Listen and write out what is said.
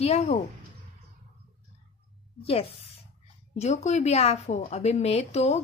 किया हो? यस, जो कोई भी आप हो। अभी मैं तो।